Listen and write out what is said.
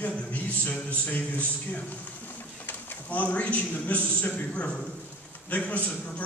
Them, he said, to save his skin. Upon reaching the Mississippi River, Nicholas had